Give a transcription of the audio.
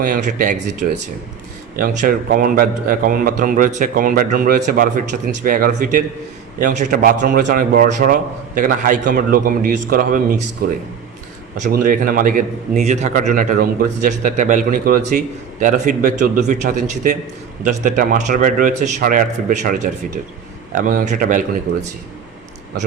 এই অংশে একটা এক্সিট রয়েছে। এই অংশের কমন বাথরুম রয়েছে, কমন বেডরুম রয়েছে 12 fit 7 inch by 11 ফিটের। এই অংশে একটা বাথরুম রয়েছে অনেক বড় সড়ো, যেখানে high commode, low commode use করা হবে মিক্স করে। দর্শক বন্ধুরা, এখানে মালিকের নিজে থাকার জন্য একটা রুম করেছি, যার সাথে একটা ব্যালকনি করেছি 13 feet by 14 fit 7 ইঞ্চিতে, যার সাথে একটা মাস্টার বেড রয়েছে 8.5 ফিট বাই 4.5 ফিটের এবং এই অংশে একটা ব্যালকনি করেছি। দর্শক।